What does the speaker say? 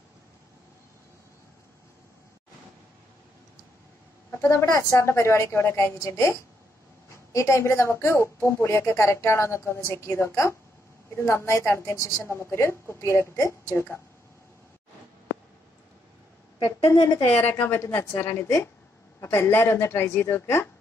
അപ്പോൾ നമ്മുടെ അച്ചാറിന്റെ പരിപാടിയൊക്കെ ഇവിടെ കഴിഞ്ഞിട്ടുണ്ട്. ഈ ടൈമിൽ നമുക്ക് ഉപ്പും പുളിയൊക്കെ കറക്റ്റ് ആണോ എന്നൊക്കെ ഒന്ന് ചെക്ക് ചെയ്ത് നോക്കാം. ഇത് നന്നായി തണുത്തതിന് ശേഷം നമുക്കൊരു കുപ്പിയിലിട്ട് വെക്കാം. പെട്ടെന്ന് തന്നെ തയ്യാറാക്കാൻ പറ്റുന്ന അച്ചാറാണിത്. അപ്പൊ എല്ലാവരും ഒന്ന് ട്രൈ ചെയ്ത് നോക്കുക.